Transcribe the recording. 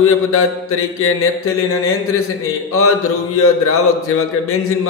પદાર્થ તરીકે નેપ્થેલિન અને એન્થ્રેસિન એ અધ્રુવીય દ્રાવક જેવા કે બેન્ઝીનમાં.